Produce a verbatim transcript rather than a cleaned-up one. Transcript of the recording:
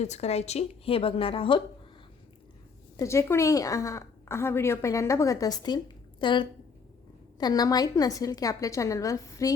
Use करायची हे बघणार आहोत. तर जे कोणी हा हा व्हिडिओ पहिल्यांदा बघत असतील तर त्यांना माहीत नसेल की आपल्या चॅनलवर फ्री.